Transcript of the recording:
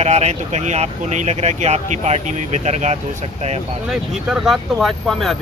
आ रहे हैं तो कहीं आपको नहीं लग रहा है कि आपकी पार्टी में भीतरघात हो सकता है? नहीं, भीतरघात तो भाजपा में।